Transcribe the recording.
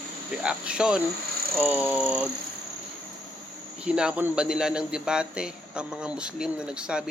Reaction o hinamon ba nila ng debate ang mga Muslim na nagsabi?